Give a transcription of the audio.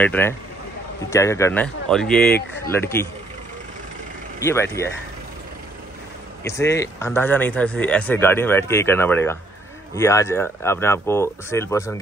बैठ रहे हैं कि क्या क्या करना है। और ये एक लड़की ये बैठी है, इसे अंदाज़ा नहीं था इसे ऐसे गाड़ी में बैठ के ये करना पड़ेगा। ये आज अपने आप को सेल पर्सन।